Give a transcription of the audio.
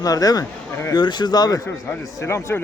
Bunlar değil mi? Evet. Görüşürüz abi. Görüşürüz. Hadi selam söyle.